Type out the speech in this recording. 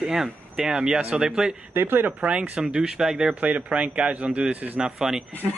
Damn, yeah, so they played a prank. Some douchebag there played a prank. Guys, don't do this, it's not funny.